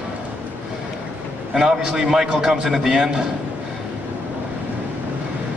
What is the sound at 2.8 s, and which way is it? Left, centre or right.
Speech, centre.